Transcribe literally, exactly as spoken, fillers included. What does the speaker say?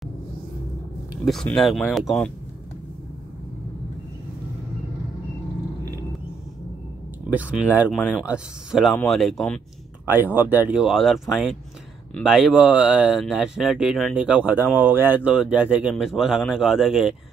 बिस्मिल्लाहिर्रहमानिर्रहीम। बिस्मिल्लाहिर्रहमानिर्रहीम। अस्सलाम वालेकुम। I hope that you all are fine. भाई वो national T twenty cup ख़त्म हो गया, तो जैसे कि मिसबाह हक ने कहा था कि।